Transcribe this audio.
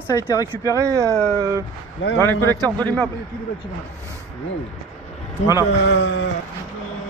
Ça a été récupéré dans les collecteurs de l'immeuble. Tous les bâtiments. Donc, Voilà.